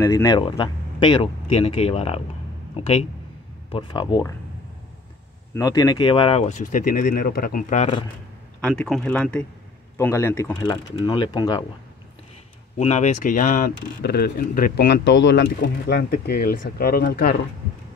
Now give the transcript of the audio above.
Dinero, ¿verdad? Pero tiene que llevar agua, ¿ok? Por favor. No tiene que llevar agua. Si usted tiene dinero para comprar anticongelante, póngale anticongelante, no le ponga agua. Una vez que ya repongan todo el anticongelante que le sacaron al carro,